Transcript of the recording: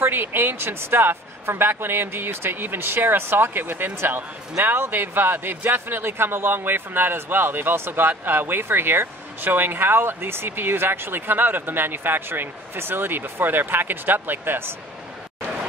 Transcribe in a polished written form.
Pretty ancient stuff from back when AMD used to even share a socket with Intel. Now they've definitely come a long way from that as well. They've also got a wafer here showing how the CPUs actually come out of the manufacturing facility before they're packaged up like this.